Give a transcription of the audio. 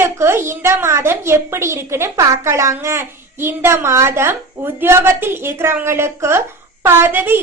இந்த மாதம் எப்படி இருக்குன்னு பார்க்கலாங்க. இந்த மாதம் உத்தியோகத்தில் இருக்கிறவங்களுக்கு பதவி